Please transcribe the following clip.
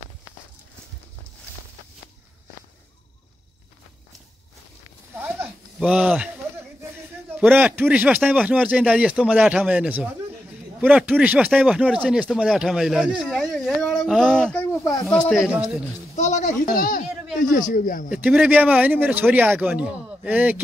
वाह, पुरा टुरिस्ट बस्तामा बस्नुपर्छ नि दाजु, यस्तो मजा ठाउँमा हेर्नुहोस्। पुरा टुरिस्ट बस्तामा बस्नुपर्छ नि यस्तो मजा ठाउँमा। हेर्नुहोस्। नमस्ते नमस्ते नमस्ते। तिम्रो बिहामा होइन, मेरो छोरी आएको अनि। ए।